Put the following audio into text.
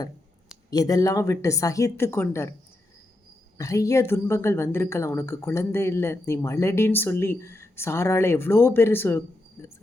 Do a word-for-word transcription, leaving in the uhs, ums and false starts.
எதெல்லாம் விட்டு சகித்து கொண்டார். நிறைய துன்பங்கள் வந்திருக்கலாம். உனக்கு குழந்தை இல்லை, நீ மலடின்னு சொல்லி சாராள எவ்வளோ பேர் சொ.